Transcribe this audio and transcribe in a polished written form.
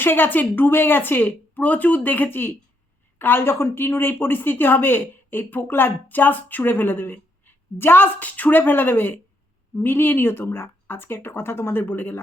গেছে, ডুবে গেছে, প্রচুর দেখেছি। কাল যখন টিনুর এই পরিস্থিতি হবে, এই ফোকলা জাস্ট ছুঁড়ে ফেলে দেবে, জাস্ট ছুঁড়ে ফেলে দেবে। মিলিয়ে নিও তোমরা। আজকে একটা কথা তোমাদের বলে গেলাম।